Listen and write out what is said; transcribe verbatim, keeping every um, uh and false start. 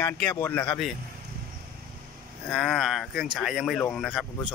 งานแก้บนเหรอครับพี่ อ่าเครื่องฉายยังไม่ลงนะครับคุณผู้ชม